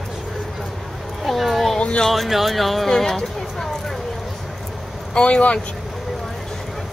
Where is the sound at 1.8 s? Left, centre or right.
Left.